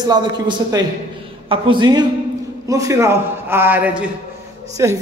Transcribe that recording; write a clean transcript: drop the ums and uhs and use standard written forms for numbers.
Lado aqui você tem a cozinha, no final a área de serviço.